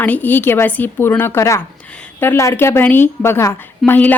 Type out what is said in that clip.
आणि eKYC पूर्ण करा. तर लाडक्या बहिणी बघा, महिला.